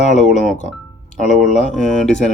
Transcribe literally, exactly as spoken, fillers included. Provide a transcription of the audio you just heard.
അളവുകൾ നോക്കാം. അളവുള്ള ഡിസൈൻ.